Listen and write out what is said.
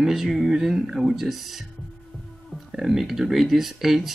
Image you're using, I will just make the radius 8.